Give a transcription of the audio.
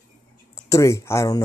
3. I don't know.